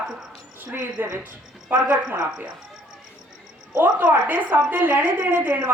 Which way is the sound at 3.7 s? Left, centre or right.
Right.